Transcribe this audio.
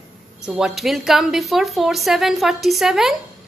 So what will come before 4 7 47?